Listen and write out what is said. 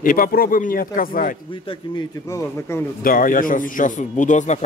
И попробуй мне отказать. Вы и так имеете право ознакомливаться. Да, я сейчас буду ознакомливаться.